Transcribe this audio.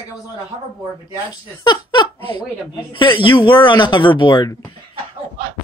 Like I was on a hoverboard, but Dad's just. Oh, wait a minute. You were on a hoverboard.